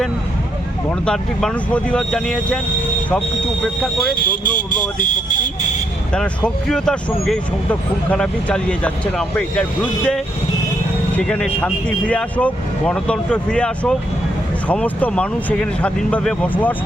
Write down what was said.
গণতান্ত্রিক মানুষ প্রতিবাদ জানিয়েছেন, সব কিছু উপেক্ষা করে ধর্মীয় মৌলবাদী শক্তি তারা সক্রিয়তার সঙ্গে এই সমস্ত খুন খারাপি চালিয়ে যাচ্ছেন। আমরা এটার বিরুদ্ধে, সেখানে শান্তি ফিরে আসুক, গণতন্ত্র ফিরে আসুক, সমস্ত মানুষ সেখানে স্বাধীনভাবে বসবাস।